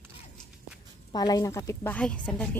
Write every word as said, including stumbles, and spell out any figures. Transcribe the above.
Palay ng kapitbahay. Sandali.